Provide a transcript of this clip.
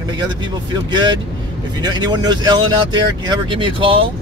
Make other people feel good. If you know anyone knows Ellen out there, have her give me a call.